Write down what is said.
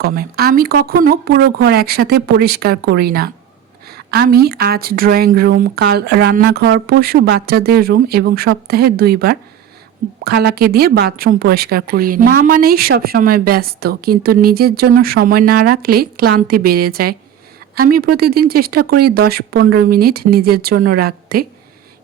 কমে। আমি কখনো পুরো ঘর একসাথে পরিষ্কার করি না। আমি আজ ড্রয়িং রুম, কাল রান্নাঘর, পরশু বাচ্চাদের রুম এবং সপ্তাহে দুইবার খালাকে দিয়ে বাথরুম পরিষ্কার করিয়ে নিই। মা মানেই সবসময় ব্যস্ত, কিন্তু নিজের জন্য সময় না রাখলে ক্লান্তি বেড়ে যায়। আমি প্রতিদিন চেষ্টা করি 10-15 মিনিট নিজের জন্য রাখতে।